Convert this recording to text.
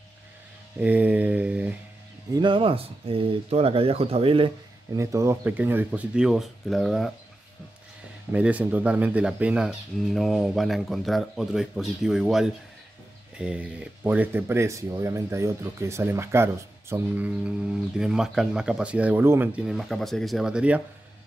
Y nada más, toda la calidad JBL en estos dos pequeños dispositivos que la verdad merecen totalmente la pena. No van a encontrar otro dispositivo igual por este precio. Obviamente hay otros que salen más caros, tienen más capacidad de volumen, tienen más capacidad que sea de batería.